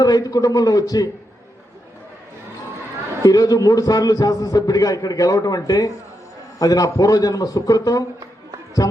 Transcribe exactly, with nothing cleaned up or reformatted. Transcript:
రైతు కుటుంబంలో వచ్చి ఈరోజు మూడు సార్లు శాసనసభ్యుడిగా ఇక్కడ గెలవటం అంటే అది నా పూర్వజన్మ సుకృతం.